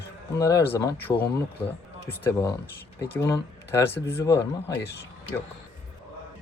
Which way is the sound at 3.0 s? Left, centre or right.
Centre.